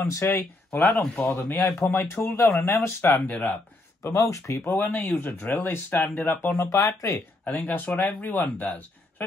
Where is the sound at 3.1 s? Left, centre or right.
Left.